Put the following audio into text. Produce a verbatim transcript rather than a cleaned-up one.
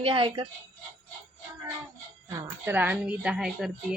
हाय कर. हां, तर अन्विता हाय करते.